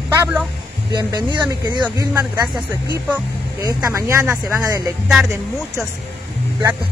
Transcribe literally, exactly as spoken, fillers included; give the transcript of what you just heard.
Pablo, bienvenido mi querido Gilmar, gracias a su equipo que esta mañana se van a deleitar de muchos platos.